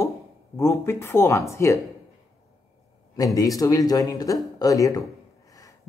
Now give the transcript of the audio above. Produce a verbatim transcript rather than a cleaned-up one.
Group with four ones here. Then these two will join into the earlier two.